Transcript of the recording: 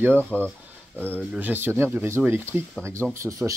Le gestionnaire du réseau électrique, par exemple, que ce soit